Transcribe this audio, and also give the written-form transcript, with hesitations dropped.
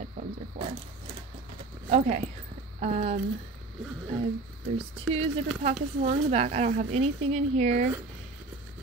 Headphones are for. Okay, there's two zipper pockets along the back. I don't have anything in here.